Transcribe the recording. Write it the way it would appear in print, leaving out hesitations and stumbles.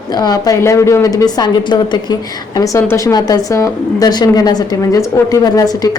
पहिल्या व्हिडिओमध्ये मी सांगितलं होतं की आम्ही संतोषी माताचं दर्शन घेण्यासाठी म्हणजेच ओटी भरण्यासाठी.